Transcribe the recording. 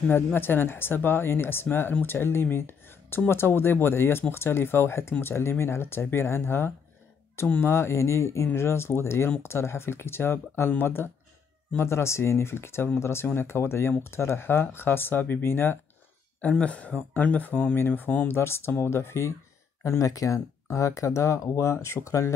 مثلا حسب يعني أسماء المتعلمين، ثم توظيف وضعيات مختلفة وحث المتعلمين على التعبير عنها، ثم يعني إنجاز الوضعية المقترحة في الكتاب المدرسي. يعني في الكتاب المدرسي هناك وضعية مقترحة خاصة ببناء المفهوم، يعني مفهوم درس التموضع في المكان. هكذا، وشكرا.